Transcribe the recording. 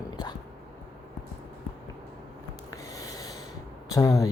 자,